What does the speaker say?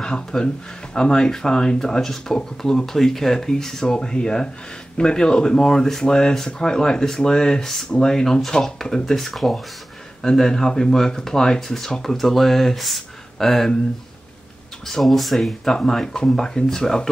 Happen. I might find that I just put a couple of applique pieces over here, maybe a little bit more of this lace. I quite like this lace laying on top of this cloth and then having work applied to the top of the lace. So we'll see, that might come back into it. I've